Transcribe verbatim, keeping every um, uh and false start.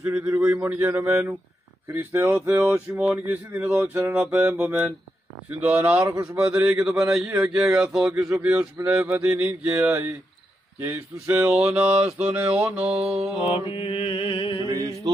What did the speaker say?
Λειτουργού ημών γενομένου, Χριστέ ο Θεός ημών και εσύ την δόξαν αναπέμπομεν, συν το ανάρχος σου Πατρί και το Παναγίο και αγαθό και σωπίο σου πνεύματι νυν και αεί, και εις τους αιώνας των αιώνων. Αμήν. Χριστός.